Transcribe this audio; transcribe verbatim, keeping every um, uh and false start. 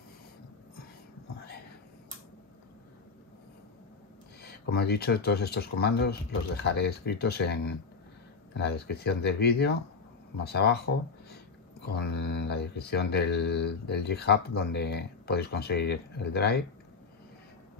Vale. Como he dicho, todos estos comandos los dejaré escritos en, en la descripción del vídeo, más abajo, con la descripción del, del GitHub donde podéis conseguir el drive.